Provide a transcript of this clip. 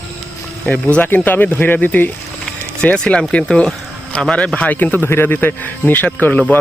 এই বোঝা কিন্তু আমি ধইরা দিতে চেয়েছিলাম, কিন্তু আমার ভাই কিন্তু ধইরা দিতে নিষেধ করলো।